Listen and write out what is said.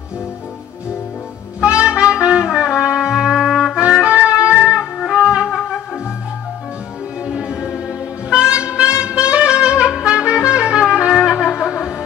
(no speech)